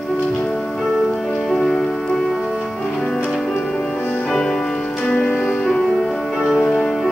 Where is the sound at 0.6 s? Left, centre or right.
Centre.